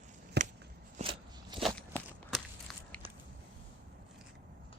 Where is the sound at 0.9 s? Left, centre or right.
Right.